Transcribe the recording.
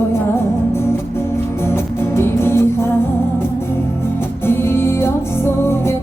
거야. 희미한 기억 속에.